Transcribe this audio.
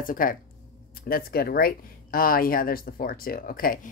Okay. That's good, right? Yeah, there's the 4 too. Okay.